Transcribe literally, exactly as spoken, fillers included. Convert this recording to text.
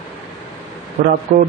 और आपको।